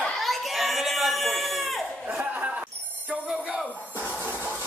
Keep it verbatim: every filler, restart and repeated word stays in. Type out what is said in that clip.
Go, go, go!